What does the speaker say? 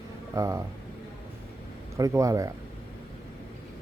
เขาเรียกว่าอะไรอะ